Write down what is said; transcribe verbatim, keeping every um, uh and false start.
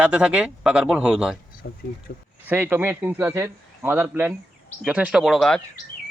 থাকে, পাকার পর হলুদ হয়। সেই টমি অ্যাটকিন্স গাছের মাদার প্ল্যান্ট, যথেষ্ট বড় গাছ।